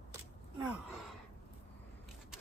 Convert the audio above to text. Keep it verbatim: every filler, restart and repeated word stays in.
No.